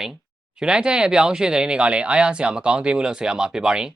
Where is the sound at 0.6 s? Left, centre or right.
Centre.